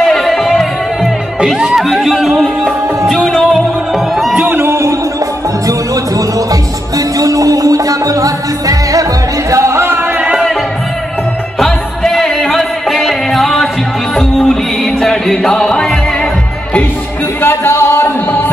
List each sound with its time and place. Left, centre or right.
0.0 s music: centre
1.4 s music: centre
1.8 s music: centre
3.3 s music: centre
4.5 s a sound: right
9.5 s music: right
10.3 s music: centre
11.6 s music: centre
17.4 s music: left